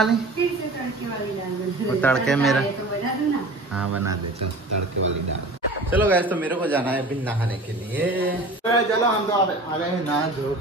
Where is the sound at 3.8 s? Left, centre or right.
Right.